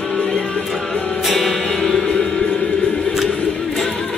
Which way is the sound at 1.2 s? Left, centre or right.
Centre.